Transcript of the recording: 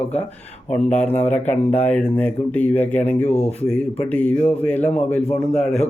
ഒക്കെ ഉണ്ടായിരുന്നു. അവരെ കണ്ടാൽ എഴുന്നേൽക്കും. TV ഒക്കെ ആണെങ്കിൽ ഓഫ് ചെയ്യും. ഇപ്പോൾ TV off ചെയ്യില്ല, മൊബൈൽ ഫോണും താഴെ.